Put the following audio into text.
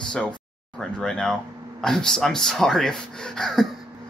So cringe right now. I'm sorry if...